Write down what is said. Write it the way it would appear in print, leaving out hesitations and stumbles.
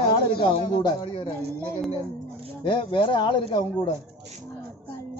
ஆள் இருக்கா உங்க கூட? வேற ஆள் இருக்கா உங்க கூட?